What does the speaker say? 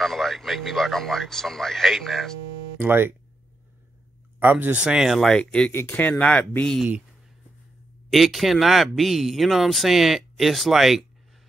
Trying to like make me like I'm like some like hating ass. Like, I'm just saying, like, it cannot be, you know what I'm saying? It's like,